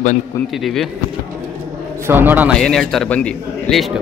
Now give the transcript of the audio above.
ಬಂದು ಕುಂತಿದ್ದೀವಿ. ಸೊ ನೋಡೋಣ ಏನು ಹೇಳ್ತಾರೆ ಬಂದು ಲೀಸ್ಟು.